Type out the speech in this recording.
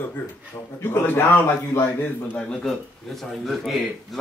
Up here. You can look down like you like this, but like look up. That's how you look, yeah.